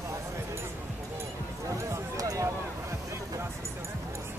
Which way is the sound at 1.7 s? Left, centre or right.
Right.